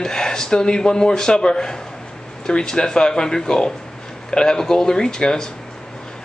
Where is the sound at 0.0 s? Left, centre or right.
Centre.